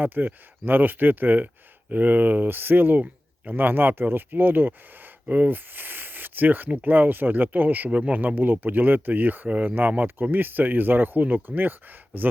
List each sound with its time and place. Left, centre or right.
0.0 s speech: right